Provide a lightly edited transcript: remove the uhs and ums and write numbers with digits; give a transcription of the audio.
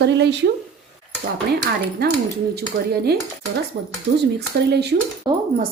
કરી લઈશું. તો આપણે આ રીતના ઊંચું નીચું કરી અને સરસ બધું જ મિક્સ કરી લઈશું. તો.